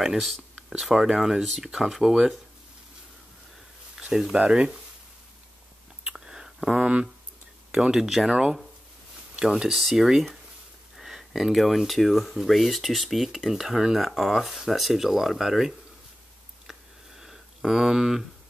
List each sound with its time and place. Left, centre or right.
0.0 s speech: centre
3.9 s a sound: centre
4.4 s speech: centre
6.0 s whispering: centre
6.8 s speech: right; by 15.7 s centre
17.2 s a sound: centre